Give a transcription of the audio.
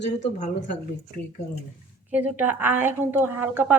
যেহেতু ভালো থাকবে একটু, এই কারণে। খেজুরটা এখন তো হালকা।